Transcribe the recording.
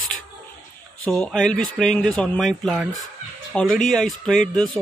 So I'll be spraying this on my plants. Already I sprayed this.